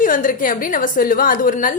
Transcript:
வந்திருக்கேன் அப்படின்னு அவ சொல்லுவா. அது ஒரு நல்ல